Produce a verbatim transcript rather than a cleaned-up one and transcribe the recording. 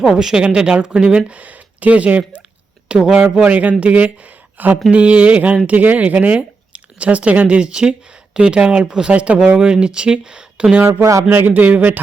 অবশ্যই এখান থেকে ডাউনলোড করে নেবেন, ঠিক আছে। তো করার পর এখান থেকে আপনি এখান থেকে এখানে জাস্ট এখান দিয়ে দিচ্ছি। তো এটা অল্প সাইজটা বড় করে নিচ্ছি। তো নেওয়ার পর আপনারা কিন্তু এইভাবে।